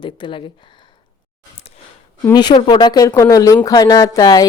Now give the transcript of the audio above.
দেখতে লাগে। মিশোর প্রোডাক্টের কোনো লিঙ্ক হয় না, তাই।